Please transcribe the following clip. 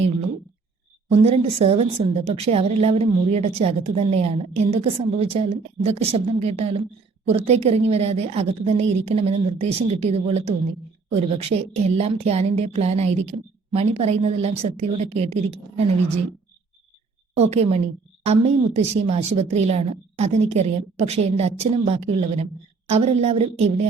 ഉള്ളൂ. ഒന്ന് രണ്ട് സെർവൻസ് ഉണ്ട്. പക്ഷേ അവരെല്ലാവരും മുറിയടച്ച് അകത്ത് തന്നെയാണ്. എന്തൊക്കെ സംഭവിച്ചാലും എന്തൊക്കെ ശബ്ദം കേട്ടാലും പുറത്തേക്ക് ഇറങ്ങി വരാതെ അകത്ത് തന്നെ ഇരിക്കണമെന്ന് നിർദ്ദേശം കിട്ടിയതുപോലെ തോന്നി. ഒരുപക്ഷെ എല്ലാം ധ്യാനിന്റെ പ്ലാൻ ആയിരിക്കും. മണി പറയുന്നതെല്ലാം ശ്രദ്ധയോടെ കേട്ടിരിക്കുകയാണ് വിജയ്. ഓക്കെ മണി, അമ്മയും മുത്തശ്ശിയും ആശുപത്രിയിലാണ്, അതെനിക്കറിയാം. പക്ഷേ എന്റെ അച്ഛനും ബാക്കിയുള്ളവരും അവരെല്ലാവരും എവിടെ?